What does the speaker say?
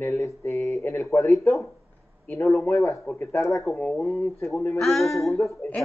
el cuadrito y no lo muevas, porque tarda como un segundo y medio, 2 segundos.